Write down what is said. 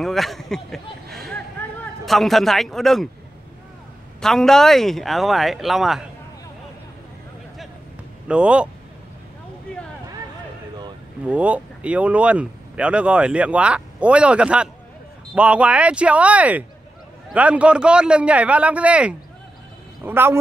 Thòng thần thánh, ôi đừng. Thòng đây. À không phải, Long à. Đủ. Bố, yêu luôn. Đéo được rồi, liệng quá. Ôi rồi cẩn thận. Bỏ quả ấy Triệu ơi. Gần cột gôn đừng nhảy vào làm cái gì. Đau.